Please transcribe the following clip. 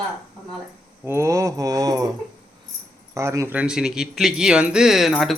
அதனால. ஓஹோ, பாருங்க ஃப்ரெண்ட்ஸ், இன்னைக்கு இட்லிக்கு வந்து நாட்டு.